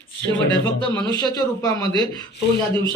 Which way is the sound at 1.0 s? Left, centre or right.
Centre.